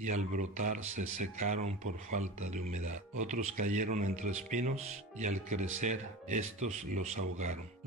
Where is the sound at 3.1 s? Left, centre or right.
Centre.